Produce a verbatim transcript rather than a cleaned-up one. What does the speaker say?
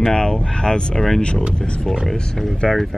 Now has arranged all of this for us, so we're very, very